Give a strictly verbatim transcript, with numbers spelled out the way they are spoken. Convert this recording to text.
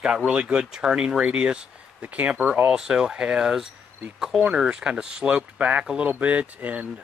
Got really good turning radius. The camper also has the corners kind of sloped back a little bit and